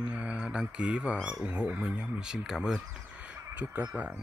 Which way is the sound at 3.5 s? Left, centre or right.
Centre.